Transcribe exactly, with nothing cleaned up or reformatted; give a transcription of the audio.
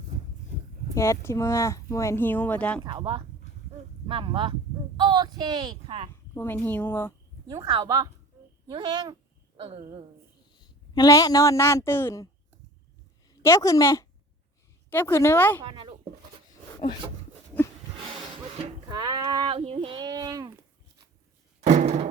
แคทที่เมื่อบ่แม่นหิวบ่จัง ขาวบ่ มั่มบ่โอเคค่ะ บ่แม่นหิวบ่ หิวข่าวบ่ หิวแห้งเออ นั่นแหละนอนนานตื่น เก็บขึ้นแม่ เก็บขึ้นเลยไว้ พอนะลูก มากินข้าวหิวแห้ง